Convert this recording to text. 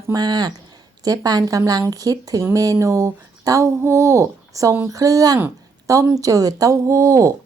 มากๆ เจ๊ปานกำลังคิดถึงเมนูเต้าหู้ ทรงเครื่อง ต้มจืดเต้าหู้